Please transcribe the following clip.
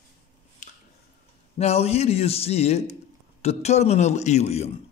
Now here you see the terminal ileum.